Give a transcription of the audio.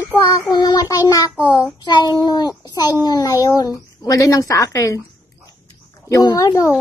Ko ako namatay na ako, sa inyo na yun. Wala nang sa akin. Yung ano?